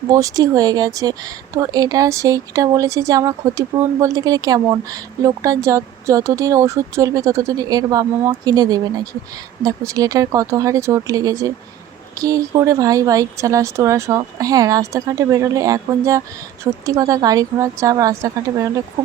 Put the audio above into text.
বস্তি হয়ে গেছে। তো এটা সেইটা বলেছে যে আমরা ক্ষতিপূরণ বলতে গেলে কেমন, লোকটা যতদিন ওষুধ চলবে ততদিন এর বাবা মা কিনে দেবে নাকি। দেখো ছেলেটার কত হারে চোট লেগেছে। কী করে ভাই বাইক চালাস তোরা সব। হ্যাঁ, রাস্তাঘাটে বেরোলে এখন যা সত্যি কথা গাড়ি ঘোড়ার চাপ, রাস্তাঘাটে বেরোলে খুব।